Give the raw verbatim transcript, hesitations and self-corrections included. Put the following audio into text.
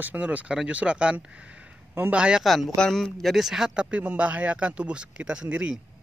Terus-menerus, karena justru akan membahayakan, bukan jadi sehat tapi membahayakan tubuh kita sendiri.